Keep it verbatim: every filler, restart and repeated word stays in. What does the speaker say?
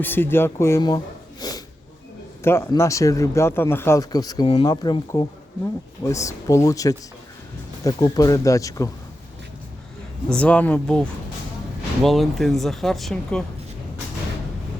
Всі дякуємо. Та наші ребята на Харківському напрямку, ну, ось получать таку передачку. З вами був Валентин Захарченко.